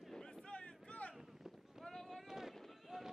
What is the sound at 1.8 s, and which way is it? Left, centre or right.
Run, centre.